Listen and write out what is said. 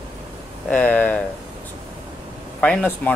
Fineness.